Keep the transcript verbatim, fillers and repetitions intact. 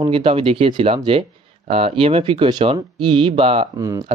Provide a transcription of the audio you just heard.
কিন্তু আমি দেখিয়েছিলাম যে ইএমএফ ইকুয়েশন ই বা।